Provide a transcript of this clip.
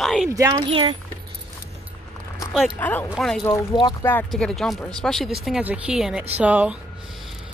I am down here. Like, I don't want to go walk back to get a jumper, especially this thing has a key in it, so.